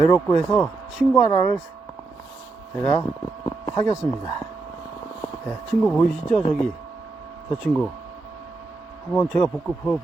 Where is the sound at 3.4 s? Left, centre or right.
Centre.